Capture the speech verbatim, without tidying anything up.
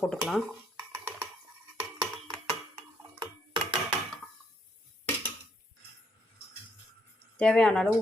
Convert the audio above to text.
போட்டுக்கலாம். தேவையான அளவு.